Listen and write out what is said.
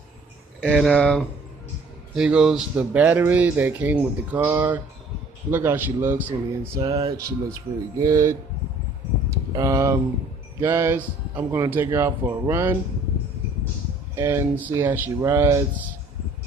And here goes the battery that came with the car. Look how she looks on the inside. She looks pretty good. Guys, I'm going to take her out for a run and see how she rides.